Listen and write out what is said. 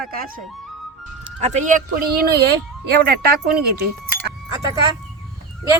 का असं आता एक पुडी इनू आहे, एवढ्या टाकून घेते. आता का.